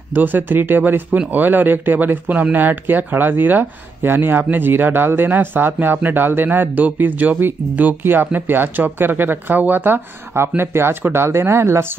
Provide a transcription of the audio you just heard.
2 से 3 table spoon oil और 1 table spoon हमने ऐड किया खड़ा जीरा, यानी आपने जीरा डाल देना है। साथ में आपने डाल देना है 2 पीस जो भी 2 की आपने प्याज चॉप करके रखा हुआ था, आपने प्याज को डाल देना है। लहसुन।